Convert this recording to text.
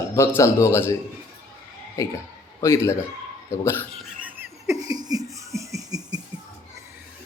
बघ चाल दोघाचे. आहे का? बघितलं का? ते बघा.